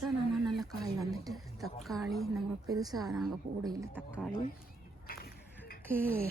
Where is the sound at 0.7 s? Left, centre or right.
Centre.